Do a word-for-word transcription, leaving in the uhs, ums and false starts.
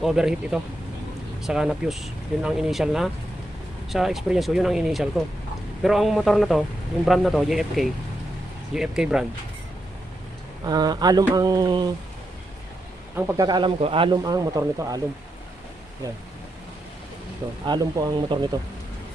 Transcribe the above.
Overheat ito. Saka na fuse. Yun ang initial na sa experience ko, yun ang initial ko. Pero ang motor na to, yung brand na to, J F K, J F K brand. Uh, alum ang ang pagkakaalam ko, alum ang motor nito, alum. Yan. Ito, alum po ang motor nito.